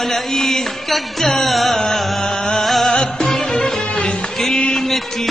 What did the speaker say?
الاقيه كذاب، له كلمة.